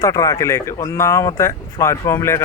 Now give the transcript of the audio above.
ട്രാക്കിലേക്ക്, ഒന്നാമത്തെ പ്ലാറ്റ്ഫോമിലേക്ക്.